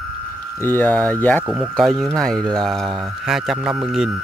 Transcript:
Thì giá của một cây như thế này là 250.000.